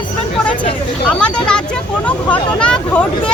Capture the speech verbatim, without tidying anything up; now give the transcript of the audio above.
করেছে। আমাদের রাজ্যে কোনো ঘটনা ঘটবে।